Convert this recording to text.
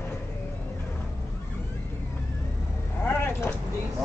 All right, Mr. D.